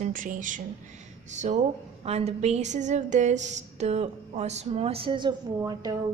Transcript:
Concentration. So on the basis of this, the osmosis of water